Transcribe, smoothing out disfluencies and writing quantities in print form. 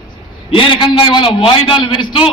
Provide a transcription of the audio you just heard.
ఏ రకంగా ఇవాళ వాయిదాలు వేస్తూ.